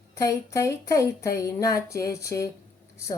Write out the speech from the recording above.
થઈ થઈ થઈ થઈ નાચે છે.